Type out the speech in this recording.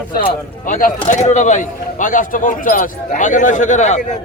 বাঘ 8 টাকা ভাই, বাঘ 850, বাঘ 900 গ্রাম।